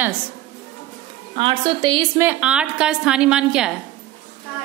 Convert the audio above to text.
823 में 8 का स्थानीय मान क्या है?